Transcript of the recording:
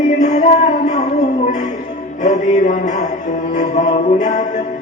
मला माऊली, कधी रानात भाऊनात.